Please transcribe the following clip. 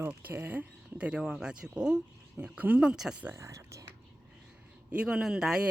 이렇게 내려와 가지고 금방 찼어요. 이렇게. 이거는 나의.